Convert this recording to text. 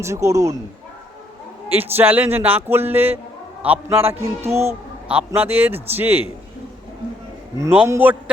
করুন। এই চ্যালেঞ্জ না করলে আপনারা কিন্তু আপনাদের যে নম্বরটা।